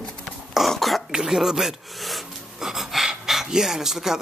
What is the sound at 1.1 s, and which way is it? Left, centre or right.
Gasp, centre.